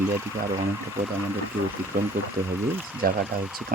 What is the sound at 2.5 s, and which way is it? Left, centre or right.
Speech, centre.